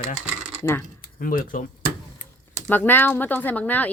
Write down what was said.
นะ มันบ่อยากสม มักนาวมันต้องใส่มักนาว.